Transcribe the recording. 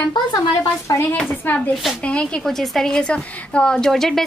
Samples हमारे पास पड़े हैं जिसमें आप देख सकते हैं कि कुछ इस तरीके से जॉर्जेट।